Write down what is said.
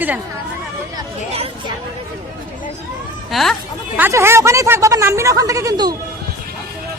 যান। হ্যাঁ আচ্ছা, হ্যাঁ ওখানেই থাক বাবা, নামবি না ওখান থেকে কিন্তু।